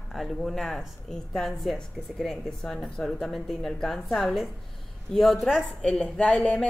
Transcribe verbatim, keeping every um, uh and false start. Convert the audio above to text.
algunas instancias que se creen que son absolutamente inalcanzables y otras eh, les da elementos.